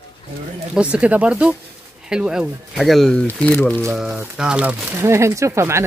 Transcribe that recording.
بص كده برضو حلو قوي. حاجة الفيل ولا الثعلب. هنشوفها معانا.